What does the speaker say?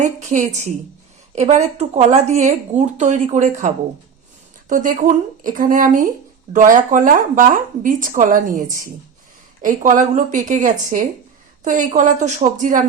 অনেক খেয়েছি, এবার একটু কলা দিয়ে গুড় তৈরি করে খাবো। তো দেখুন, এখানে আমি ডয়া কলা বা বীজ কলা নিয়েছি। এই কলাগুলো পেকে গেছে। তো এই কলা তো সবজি রান্না।